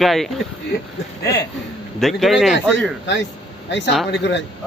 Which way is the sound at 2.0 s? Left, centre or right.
Centre.